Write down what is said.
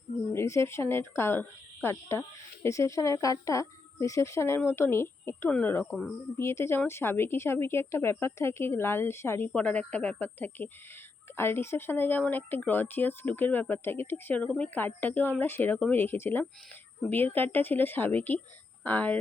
রিসেপশানের কার্ডটা রিসেপশানের মতনই একটু অন্যরকম। বিয়েতে যেমন সাবেকি সাবেকি একটা ব্যাপার থাকে, লাল শাড়ি পরার একটা ব্যাপার থাকে, আর রিসেপশানে যেমন একটা গর্জিয়াস লুকের ব্যাপার থাকে, ঠিক সেরকমই কার্ডটাকেও আমরা সেরকমই রেখেছিলাম। বিয়ের কার্ডটা ছিল সাবেকি আর।